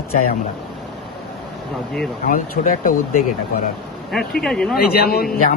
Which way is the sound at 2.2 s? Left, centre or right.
Left.